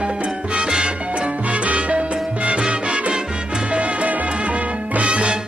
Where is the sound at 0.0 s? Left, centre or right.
Right.